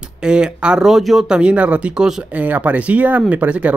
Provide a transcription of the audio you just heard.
Arroyo también a raticos aparecía, me parece que Arroyo